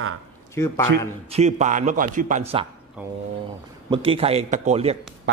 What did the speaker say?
ชื่อปาน ชื่อปานเมื่อก่อนชื่อปานศักดิ์ อ๋อ เมื่อกี้ใครตะโกนเรียก